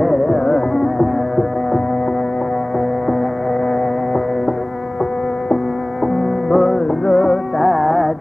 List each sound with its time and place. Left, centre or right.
0.0 s music: centre
6.5 s music: centre